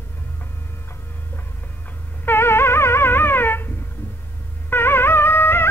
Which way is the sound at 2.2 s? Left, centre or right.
Left.